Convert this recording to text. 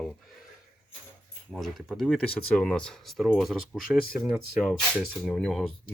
Можете подивитися, це у нас старого зразку шестерня. Ця шестерня у нього.